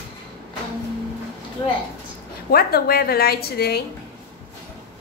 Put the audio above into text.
Great. What's the weather like today?